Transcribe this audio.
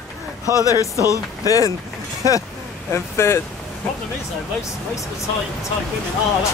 Oh, they're so thin and fit. Problem is though, most of the Thai women are.